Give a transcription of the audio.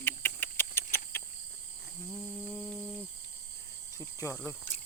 สุดยอดเลย